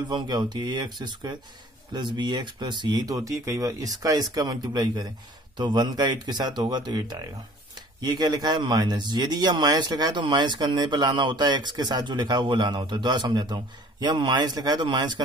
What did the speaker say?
Form क्या होती है, a x square plus b x plus, यही तो होती है। कई बार इसका इसका मल्टीप्लाई करें तो 1 का 8 के साथ होगा तो 8 आएगा। ये क्या लिखा है, माइनस। यदि यह माइनस लिखा है तो माइनस करने पर लाना होता है, एक्स के साथ जो लिखा है वो लाना होता है। दोबारा समझाता हूँ, यह माइनस लिखा है तो माइनस।